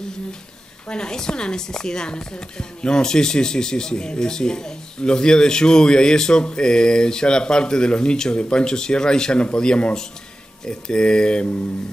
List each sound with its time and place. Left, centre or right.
0.8 s a woman's voice: centre